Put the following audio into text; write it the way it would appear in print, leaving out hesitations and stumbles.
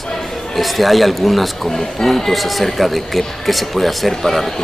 Hay algunas como puntos acerca de qué se puede hacer para